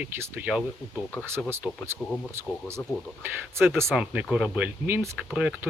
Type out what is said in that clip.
Які стояли у доках Севастопольського морського заводу. Це десантний корабель «Мінськ» проекту.